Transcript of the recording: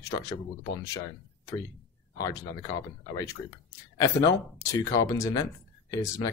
Structure with all the bonds shown, 3 hydrogens on the carbon, OH group. Ethanol, 2 carbons in length. Here's its